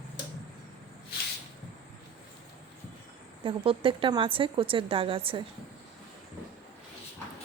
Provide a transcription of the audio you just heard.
দেখো প্রত্যেকটা মাছে কোচের দাগ আছে।